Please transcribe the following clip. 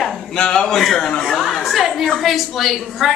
No, I wouldn't turn on. I'm sitting here peacefully eating crack.